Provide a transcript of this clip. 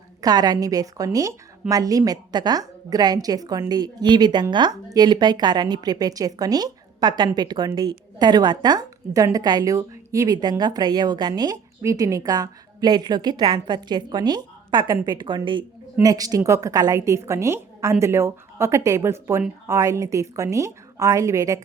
కారాన్ని వేసుకొని మళ్ళీ మెత్తగా గ్రైండ్ చేసుకోండి. ఈ విధంగా ఎల్లిపాయ కారాన్ని ప్రిపేర్ చేసుకొని పక్కన పెట్టుకోండి. తరువాత దొండకాయలు ఈ విధంగా ఫ్రై అవ్వగానే వీటిని ఇక ప్లేట్లోకి ట్రాన్స్ఫర్ చేసుకొని పక్కన పెట్టుకోండి. నెక్స్ట్ ఇంకొక కళాయి తీసుకొని అందులో 1 టేబుల్ స్పూన్ ఆయిల్ని తీసుకొని ఆయిల్ వేడెక్క.